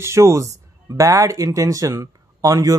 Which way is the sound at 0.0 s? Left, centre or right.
Right.